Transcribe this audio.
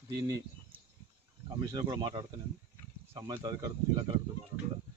దీన్ని కమిషనర్ కూడా మాట్లాడుతున్నాను, సంబంధిత అధికారులు జిల్లా కలెక్టర్తో మాట్లాడతా.